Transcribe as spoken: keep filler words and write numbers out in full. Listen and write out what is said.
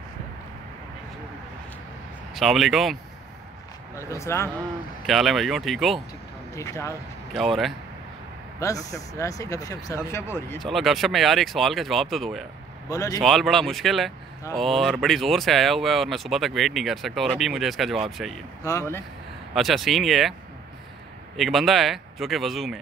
अस्सलाम। वालेकुम सलाम। क्या हाल है भाइयों, ठीक हो? ठीक ठाक। क्या हो रहा है? बस वैसे गपशप सर। गपशप हो रही है। चलो गपशप में यार एक सवाल का जवाब तो दो यार। बोलो जी। सवाल बड़ा मुश्किल है हाँ, और बड़ी ज़ोर से आया हुआ है और मैं सुबह तक वेट नहीं कर सकता और अभी मुझे इसका जवाब चाहिए। हाँ। बोले। अच्छा सीन ये है, एक बंदा है जो कि वज़ू में।